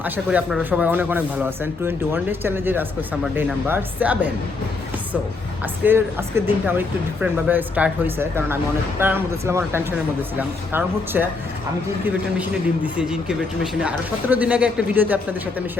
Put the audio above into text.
আশা করি আপনারা সবাই অনেক অনেক ভালো আছেন। 21 ডেজ চ্যালেঞ্জের আজকে summer day number 7। So আজকের দিনটা আমার একটু ডিফারেন্টভাবে স্টার্ট হয়েছে, কারণ আমি অনেক প্যারার মধ্যে ছিলাম, অনেক টেনশনের মধ্যে ছিলাম। কারণ হচ্ছে আমি যে ইনকিউবেটর মেশিনে ডিম দিছি, যে ইনকিউবেটর মেশিনে আরও 17 দিন আগে একটা ভিডিওতে আপনাদের সাথে আমি